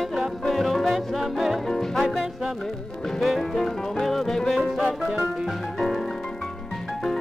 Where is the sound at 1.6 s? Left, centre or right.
Centre.